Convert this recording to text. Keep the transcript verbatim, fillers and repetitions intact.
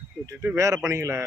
விட்டுட்டு வேறு பணிகளை.